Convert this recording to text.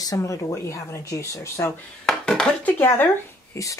Similar to what you have in a juicer. So you put it together, you